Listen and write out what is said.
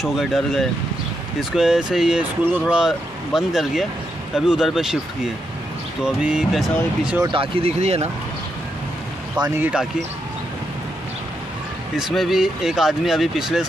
हो गए, डर गए। इसको वजह से ये स्कूल को थोड़ा बंद करके अभी उधर पे शिफ्ट किए। तो अभी कैसा है, पीछे वो टाकी दिख रही है ना, पानी की टाकी, इसमें भी एक आदमी अभी पिछले।